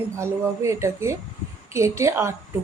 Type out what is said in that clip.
ভালোভাবে এটাকে কেটে 8 টুকরো।